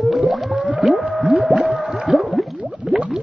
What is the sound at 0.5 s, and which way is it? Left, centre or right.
Whale vocalization, right.